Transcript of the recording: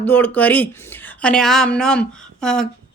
દોડ કરી અને આમ ને આમ.